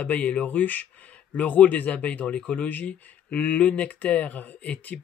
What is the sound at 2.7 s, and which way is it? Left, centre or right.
Speech, left.